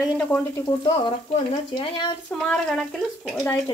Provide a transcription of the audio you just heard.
ഇതിന്റെ ക്വാണ്ടിറ്റി കൂട്ടുകയോ ഉറക്കുകയോ എന്നോ ചെയ്യാം. ഞാൻ ഒരു സുമാറ് കണക്കിൽ ഇതായിട്ട്.